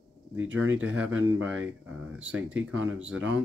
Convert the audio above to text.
The Journey to Heaven by St. Tikhon of Zadonsk.